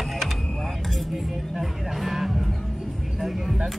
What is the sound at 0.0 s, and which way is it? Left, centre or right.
Vehicle, centre.